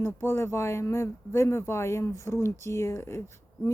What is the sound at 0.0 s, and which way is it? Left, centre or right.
Speech, left.